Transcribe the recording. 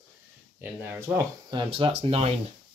in there as well. So that's 9.